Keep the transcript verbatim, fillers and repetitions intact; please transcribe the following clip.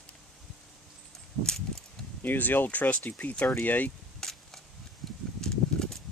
Use the old trusty P thirty-eight.